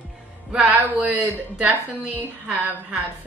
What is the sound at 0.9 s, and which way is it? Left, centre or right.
A woman's voice, right.